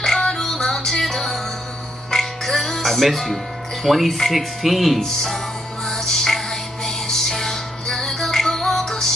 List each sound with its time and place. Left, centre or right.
0.2 s music: centre
3.8 s speech: centre
5.9 s music: centre